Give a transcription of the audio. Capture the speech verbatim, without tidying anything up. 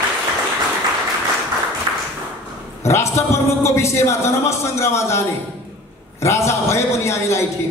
राष्ट्र प्रमुखको विषयमा जनमत सङ्ग्रहमा जाने राजा भए पनि हामीलाई ठिक।